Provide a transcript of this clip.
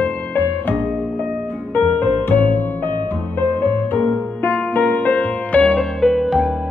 (no speech)